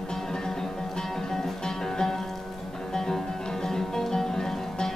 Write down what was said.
(no speech)